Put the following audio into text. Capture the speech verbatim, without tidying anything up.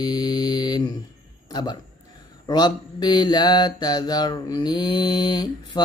আবার রব্বি লা তাযারনি।